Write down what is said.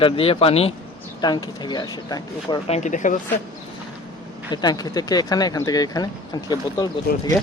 এটা দিয়ে পানি টাঙ্কি থেকে আসে। টাঙ্কি, উপরে টাঙ্কি দেখা যাচ্ছে, এই টাঙ্কি থেকে এখানে, এখান থেকে এখানে, এখান থেকে বোতল, বোতল থেকে।